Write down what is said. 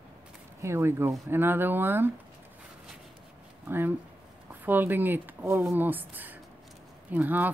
Here we go, another one. I'm folding it almost in half.